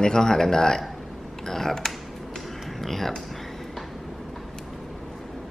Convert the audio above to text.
นี่เข้าหากันได้ นะครับ นี่ครับ